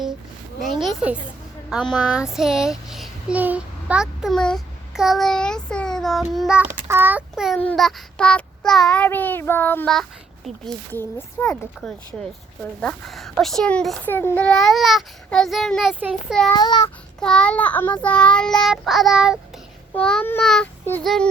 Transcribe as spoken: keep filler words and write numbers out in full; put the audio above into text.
Dengesiz ama seli baktı mı kalırsın onda, aklında patlar bir bomba. Bir bildiğimiz vardı, konuşuyoruz burada. O şimdi Cinderella, özürmesin sırala, karla ama zararlı hep adar. Muamma yüzün.